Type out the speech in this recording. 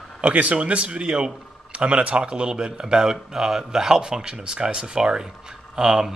Okay, so in this video, I'm going to talk a little bit about the help function of SkySafari.